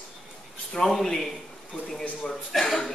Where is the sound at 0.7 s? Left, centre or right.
Centre.